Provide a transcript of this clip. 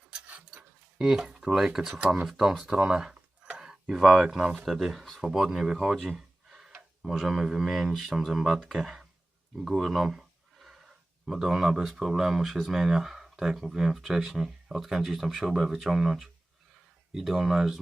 I tulejkę cofamy w tą stronę i wałek nam wtedy swobodnie wychodzi. Możemy wymienić tą zębatkę górną, bo dolna bez problemu się zmienia. Tak jak mówiłem wcześniej, odkręcić tą śrubę, wyciągnąć i dolna już.